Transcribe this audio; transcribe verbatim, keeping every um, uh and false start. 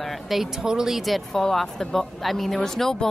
They totally did fall off the boat. I mean, there was no bone.